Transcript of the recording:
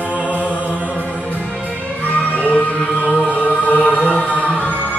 僕の心。